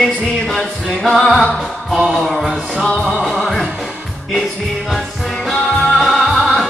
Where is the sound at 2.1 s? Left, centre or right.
Centre.